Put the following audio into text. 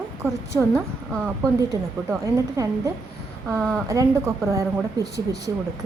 കുറച്ചൊന്ന് പൊന്തിയിട്ട് നിൽക്കും കേട്ടോ. എന്നിട്ട് രണ്ട് കോപ്പർ വയറും കൂടെ പിരിച്ച് പിരിച്ച് കൊടുക്കുക.